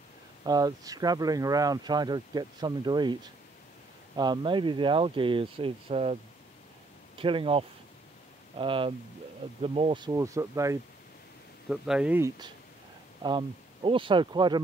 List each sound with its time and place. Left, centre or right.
0.4 s speech: centre
4.2 s speech: centre
7.2 s speech: right
11.7 s speech: centre
13.2 s speech: centre